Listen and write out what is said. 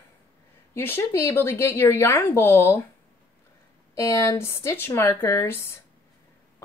You should be able to get your yarn bowl and stitch markers.